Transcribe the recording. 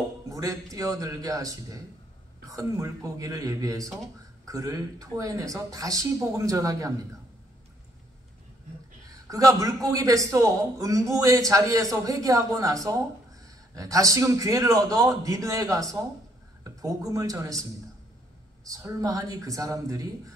물에 뛰어들게 하시되 큰 물고기를 예비해서 그를 토해내서 다시 복음 전하게 합니다. 그가 물고기 뱃속 음부의 자리에서 회개하고 나서 다시금 기회를 얻어 니느웨 가서 복음을 전했습니다. 설마 하니 그 사람들이